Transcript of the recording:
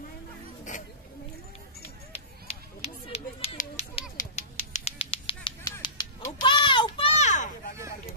Upa, upa.